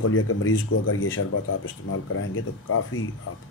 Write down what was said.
के मरीज़ को अगर ये शरबत आप इस्तेमाल कराएंगे तो काफ़ी आप।